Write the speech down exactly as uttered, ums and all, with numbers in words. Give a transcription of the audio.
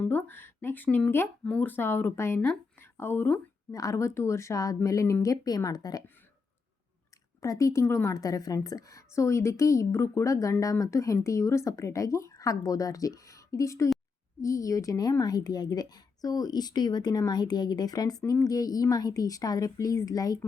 Next ನಿಮಗೆ ಮೂರು ಸಾವಿರ ರೂಪಾಯಿನ ಅವರು ಅರವತ್ತು ವರ್ಷ ಆದಮೇಲೆ ನಿಮಗೆ ಪೇ ಮಾಡ್ತಾರೆ, ಪ್ರತಿ ತಿಂಗಳು ಮಾಡ್ತಾರೆ ಫ್ರೆಂಡ್ಸ್. ಸೊ ಇದಕ್ಕೆ ಇಬ್ಬರು ಕೂಡ ಗಂಡ ಮತ್ತು ಹೆಂಡತಿ ಇವರು ಸಪ್ರೇಟಾಗಿ ಹಾಕ್ಬೋದು ಅರ್ಜಿ. ಇದಿಷ್ಟು ಈ ಯೋಜನೆಯ ಮಾಹಿತಿಯಾಗಿದೆ. ಸೊ ಇಷ್ಟು ಇವತ್ತಿನ ಮಾಹಿತಿಯಾಗಿದೆ ಫ್ರೆಂಡ್ಸ್. ನಿಮಗೆ ಈ ಮಾಹಿತಿ ಇಷ್ಟ ಆದರೆ ಪ್ಲೀಸ್ ಲೈಕ್.